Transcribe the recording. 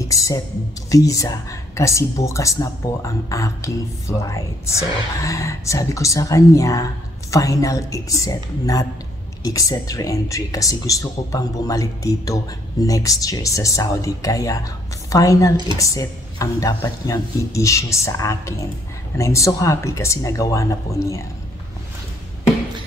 Exit visa kasi bukas na po ang aking flight. So, sabi ko sa kanya, final exit, not exit re-entry, kasi gusto ko pang bumalik dito next year sa Saudi. Kaya final exit ang dapat niyang i-issue sa akin. And I'm so happy kasi nagawa na po niya.